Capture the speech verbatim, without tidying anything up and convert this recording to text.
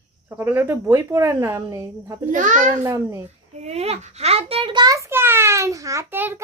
সকালবেলা উঠে বই পড়ার নাম নেই, হাতের কাজ করার নাম নেই। হাতের কাজ কেন? হাতের।